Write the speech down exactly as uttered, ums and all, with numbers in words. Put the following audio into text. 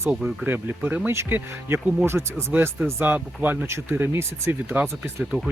Греблі перемички, яку можуть звести за буквально чотири місяці відразу після того,